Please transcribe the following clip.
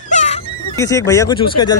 किसी एक भैया को चूज कर जल्दी।